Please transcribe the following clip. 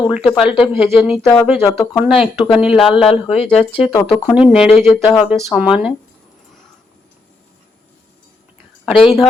উল্টে পাল্টে ভেজে নিতে হবে, যতক্ষণ না একটুখানি লাল লাল হয়ে যাচ্ছে ততক্ষণই নেড়ে যেতে হবে সমানে। আর এই।